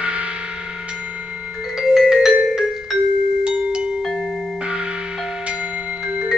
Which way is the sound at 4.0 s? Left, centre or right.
Centre.